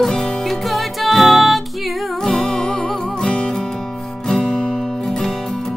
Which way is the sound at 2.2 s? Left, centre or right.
Centre.